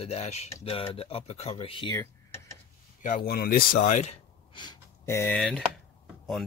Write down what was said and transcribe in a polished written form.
The dash, the upper cover here. You have one on this side and on.